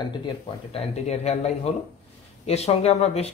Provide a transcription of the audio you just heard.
Anterior point, এটা anterior hair line হলো। এর সঙ্গে আমরা বেশ